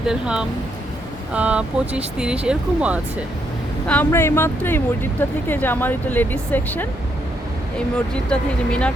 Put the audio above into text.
দেরহাম, 25-30 এরকমও আছে। তা আমরা এইমাত্র এই মসজিদটা থেকে, যে আমার এটা লেডিস সেকশন, এই মসজিদটা থেকে যে মিনার।